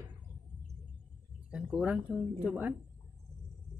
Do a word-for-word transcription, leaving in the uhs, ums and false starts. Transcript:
Kan kurang cung cobaan.